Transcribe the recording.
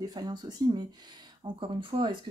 Défaillance aussi, mais encore une fois, est-ce que